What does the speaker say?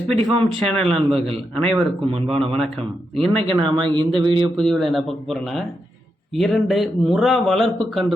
SPD form channel நண்பர்கள் அனைவருக்கும் அன்பான வணக்கம். இன்றைக்கி நாம் இந்த வீடியோ பதிவில் என்ன பார்க்க போகிறோன்னா, இரண்டு முறா வளர்ப்பு கன்று.